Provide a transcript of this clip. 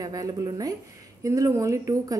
Available ఉన్నాయి. ఇందులో only 2.